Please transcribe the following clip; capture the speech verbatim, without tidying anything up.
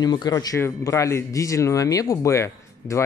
Мы, короче, брали дизельную Омегу Б два.